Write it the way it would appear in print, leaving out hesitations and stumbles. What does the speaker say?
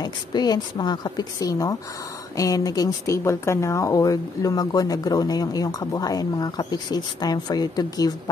Experience, mga kapiksi, no? And naging stable ka na or lumago, nag-grow na yung iyong kabuhayan, mga kapiksi, it's time for you to give.